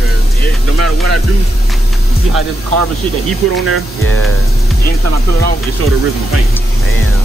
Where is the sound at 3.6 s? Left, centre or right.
Left.